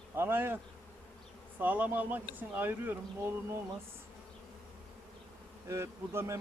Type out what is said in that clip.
Anayı sağlam almak için ayırıyorum. Ne olur ne olmaz. Evet, burada.